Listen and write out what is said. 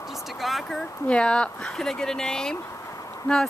Just a gawker? Yeah. Can I get a name? No.